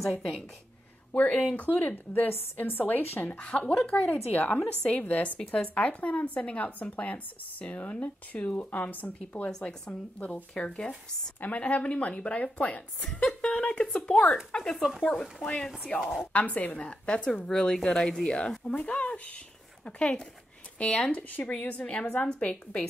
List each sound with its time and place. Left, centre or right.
1.1 s speech: left
2.1 s a woman's voice: left
3.3 s speech: left
4.1 s speech: left
9.5 s speech: centre
11.4 s speech: left
14.8 s a woman's voice: centre
16.3 s speech: left
16.7 s speech: centre
18.9 s speech: left